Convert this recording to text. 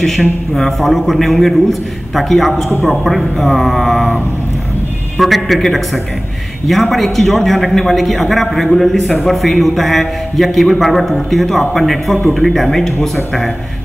Follow करने होंगे rules, ताकि आप उसको प्रॉपर प्रोटेक्ट करके रख सकें। यहाँ पर एक चीज़ और ध्यान रखने वाले कि अगर आप regularly server fail होता है या केबल बार बार टूटती है तो आपका network totally damage हो सकता है।